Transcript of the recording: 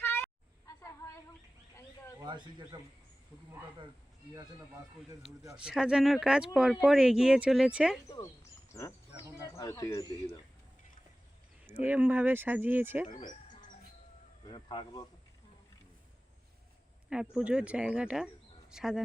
সাজানোর কাজ পরপর এগিয়ে চলেছে। এরমভাবে সাজিয়েছে। আর পুজোর জায়গাটা সাজানো।